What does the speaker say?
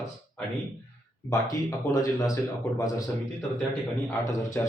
आणि बाकी अकोला जिल्हा असेल, अकोट बाजार समिती, तर त्या ठिकाणी 8,400.